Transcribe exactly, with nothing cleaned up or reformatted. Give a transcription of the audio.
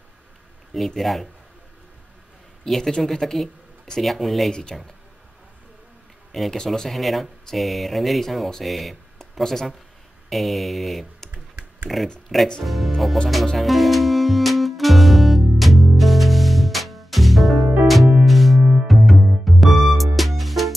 Literal. Y este chunk que está aquí sería un lazy chunk, en el que solo se generan, se renderizan o se procesan eh, red, redstone o cosas que no sean empleadas.